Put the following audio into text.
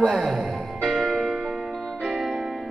Well.